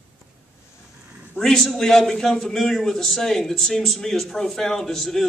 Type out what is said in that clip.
Recently, I've become familiar with a saying that seems to me as profound as it